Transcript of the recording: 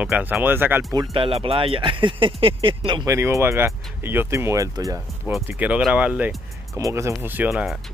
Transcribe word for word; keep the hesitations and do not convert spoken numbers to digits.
Nos cansamos de sacar pulta en la playa. Nos venimos para acá y yo estoy muerto ya. Bueno, si quiero grabarle cómo que se funciona.